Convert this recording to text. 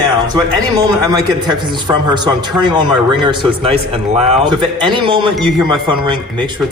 Down. So at any moment I might get a text message from her, so I'm turning on my ringer so it's nice and loud. So if at any moment you hear my phone ring, make sure it's